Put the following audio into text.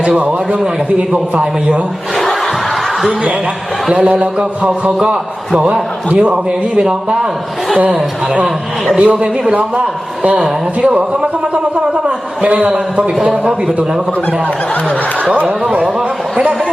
จะบอกว่าร่วมงานกับพี่อีทวงฟลายมาเยอะ ดูเหนื่อยนะ แล้วก็เขาก็บอกว่าดิวเอาเพลงพี่ไปร้องบ้างเออ อะไรนะ ดิวเอาเพลงพี่ไปร้องบ้างเออพี่ก็บอกว่าเข้ามาเข้ามาเข้ามาเข้ามาเข้ามา ไม่ไม่ไม่เขาปิดประตู เออเขาปิดประตูแล้วว่าเขาไม่ได้เออแล้วก็บอกว่า ไม่ได้ไม่ได้.